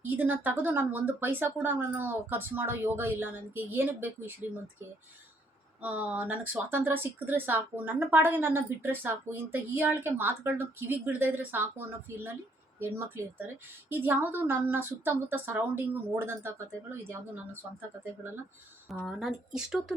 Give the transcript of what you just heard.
ಇದನ್ನು ತೆಗೆದು ನಾನು ಒಂದು ಪೈಸಾ ಕೂಡ ನಾನು ಖರ್ಚು ಮಾಡೋ ಯೋಗ ಇಲ್ಲ ನನಗೆ. ಏನಕ್ಕೆ ಬೇಕು ಈ ಶ್ರೀಮಂತಿಕೆ? ನನಗೆ ಸ್ವಾತಂತ್ರ್ಯ ಸಿಕ್ಕಿದ್ರೆ ಸಾಕು, ನನ್ನ ಪಾಡಿಗೆ ನನ್ನ ಬಿಟ್ಟರೆ ಸಾಕು, ಇಂಥ ಹೀಯಾಳಿಕೆ ಮಾತುಗಳನ್ನ ಕಿವಿಗೆ ಬೀಳದೇ ಇದ್ದರೆ ಸಾಕು ಅನ್ನೋ ಫೀಲ್ನಲ್ಲಿ ಹೆಣ್ಮಕ್ಳು ಇರ್ತಾರೆ. ಇದು ಯಾವುದು ನನ್ನ ಸುತ್ತಮುತ್ತ ಸರೌಂಡಿಂಗು ನೋಡಿದಂಥ ಕತೆಗಳು, ಇದು ಯಾವುದು ನನ್ನ ಸ್ವಂತ ಕತೆಗಳಲ್ಲ. ನಾನು ಇಷ್ಟೊತ್ತು.